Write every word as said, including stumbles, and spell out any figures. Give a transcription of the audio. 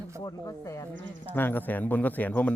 บนก็แสน ล่างก็แสนบนก็แสนเพราะมัน